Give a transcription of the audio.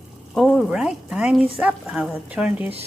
Alright, time is up. I will turn this.